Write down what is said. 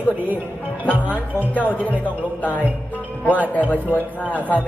ก็ดี ทหารของเจ้าจะได้ไม่ต้องล้มตาย ว่าแต่มาชวนข้าข้า